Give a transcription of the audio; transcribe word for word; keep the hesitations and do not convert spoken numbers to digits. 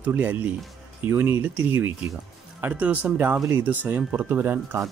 വെളുത്തുള്ളി അല്ലി യോനിയിൽ തിരികെ വയ്ക്കുക. അടുത്ത ദിവസം രാവിലെ ഇത് സ്വയം പുറത്തു വരാൻ കാ.